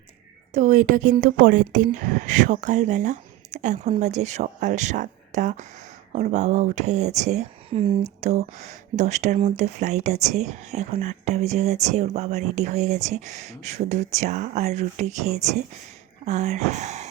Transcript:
তো এটা কিন্তু পরের দিন সকালবেলা, এখন বাজে সকাল 7টা। ওর বাবা উঠে গেছে। তো 10টার মধ্যে ফ্লাইট আছে, এখন 8টা বেজে গেছে। ওর বাবা রেডি হয়ে গেছে, শুধু চা আর রুটি খেয়েছে। আর।